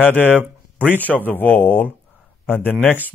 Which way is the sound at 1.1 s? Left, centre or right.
Left.